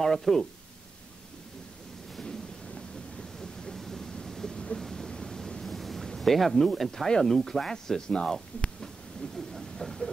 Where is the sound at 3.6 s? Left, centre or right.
Centre.